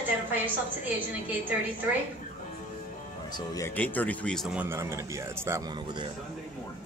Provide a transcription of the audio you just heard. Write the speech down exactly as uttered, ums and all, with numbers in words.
Identify yourself to the agent at gate thirty-three. All right, so yeah, gate thirty-three is the one that I'm gonna be at. It's that one over there.